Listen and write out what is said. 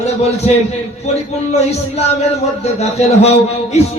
বলছেন, পরিপূর্ণ ইসলামের মধ্যে দাখিল হও।